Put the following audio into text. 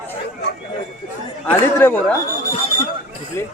आलीच रे बोरा.